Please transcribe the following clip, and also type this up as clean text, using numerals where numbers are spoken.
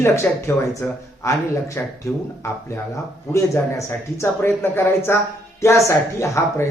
लक्षात ठेवायचं आणि लक्षात ठेवून आपल्याला पुढे जाण्यासाठीचा प्रयत्न करायचा. त्यासाठी हा प्रयत्न.